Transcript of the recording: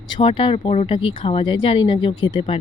6টার পরোটা কি খাওয়া যায় জানি না, কেউ খেতে পারে।